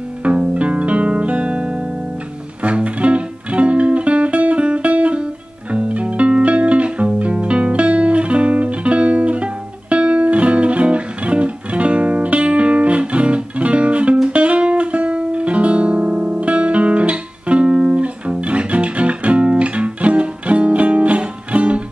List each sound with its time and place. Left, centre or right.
0.2 s music: right